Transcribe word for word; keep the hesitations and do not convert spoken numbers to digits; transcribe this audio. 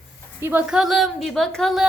Bir bakalım, bir bakalım.